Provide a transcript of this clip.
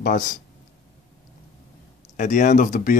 But at the end of the build,